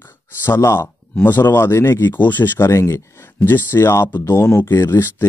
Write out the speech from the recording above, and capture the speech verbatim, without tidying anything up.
सलाह मशवरा देने की कोशिश करेंगे, जिससे आप दोनों के रिश्ते।